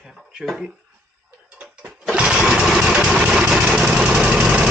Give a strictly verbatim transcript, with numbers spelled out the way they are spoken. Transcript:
Choke it.